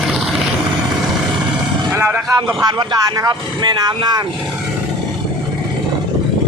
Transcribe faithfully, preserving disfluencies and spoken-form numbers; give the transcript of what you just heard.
เราจะข้ามสะพานวัดดานนะครับ แม่น้ำน่าน